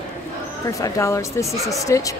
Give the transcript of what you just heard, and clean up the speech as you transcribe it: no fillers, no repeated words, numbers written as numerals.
For $5. This is a Stitch.